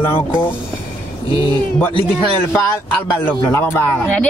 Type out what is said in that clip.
La ankò. E, but li gen chanèl pa l, al ba l love la, l ap anba a la.